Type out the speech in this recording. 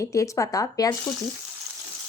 তেজপাতা, পেঁয়াজ কুচি।